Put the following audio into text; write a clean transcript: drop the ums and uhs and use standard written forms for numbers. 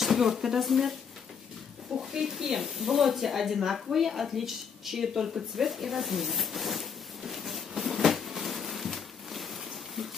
Четвертый размер. Пуховики в лоте одинаковые, отличие только цвет и размер.